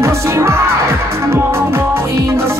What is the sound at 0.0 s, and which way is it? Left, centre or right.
Music, right.